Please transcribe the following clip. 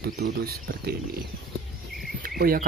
Turus seperti ini. Oh ya,